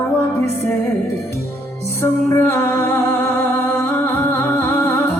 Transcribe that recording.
วาภิเษก สำรา